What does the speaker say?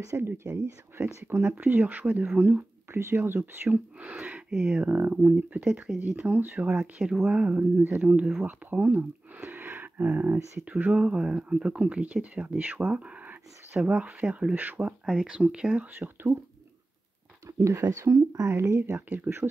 Le 7 de calice, en fait, c'est qu'on a plusieurs choix devant nous, plusieurs options. Et on est peut-être hésitant sur laquelle voie nous allons devoir prendre. C'est toujours un peu compliqué de faire des choix, savoir faire le choix avec son cœur surtout, de façon à aller vers quelque chose.